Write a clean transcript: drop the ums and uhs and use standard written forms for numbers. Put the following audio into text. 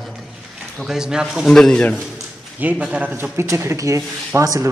तो गाइस मैं आपको अंदर नहीं जाना। यही बता रहा था, जो पीछे खिड़की है वहां से।